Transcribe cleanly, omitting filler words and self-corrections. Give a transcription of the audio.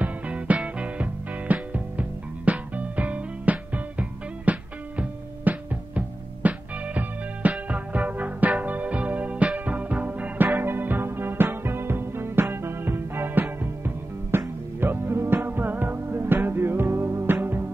Y otro amante me dio.